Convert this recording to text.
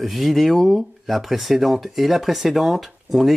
vidéos, la précédente et la précédente, on est